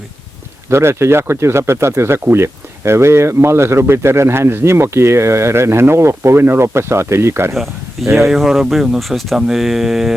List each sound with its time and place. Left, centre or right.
0.7 s speech: right
8.2 s speech: centre